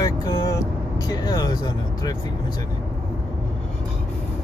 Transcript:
Ke KL sana, traffic macam ni.